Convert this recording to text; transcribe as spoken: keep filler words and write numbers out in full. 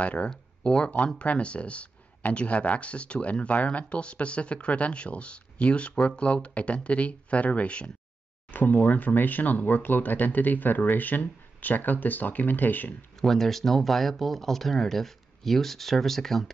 Or on premises, and you have access to environmental specific credentials, use Workload Identity Federation. For more information on Workload Identity Federation, check out this documentation. When there's no viable alternative, use Service Account.